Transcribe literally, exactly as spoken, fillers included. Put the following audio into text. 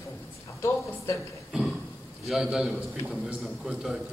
Funkcije. A to oko Strke? Ja i dalje vas pitam, ne znam ko je taj koji